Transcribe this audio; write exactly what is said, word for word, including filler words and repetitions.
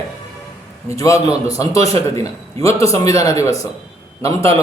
ನಿಜವಾಗ್ಲೂ ಒಂದು ಸಂತೋಷದ ದಿನ ಇವತ್ತು ಸಂವಿಧಾನ ದಿವಸ ನಮ್ಮ ತಾಲೂಕು.